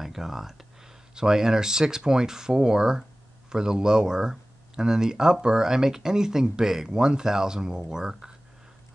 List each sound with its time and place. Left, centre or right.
0.0 s speech: centre